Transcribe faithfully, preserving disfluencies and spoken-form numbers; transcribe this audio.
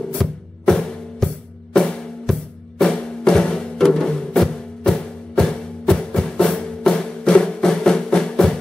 (no speech)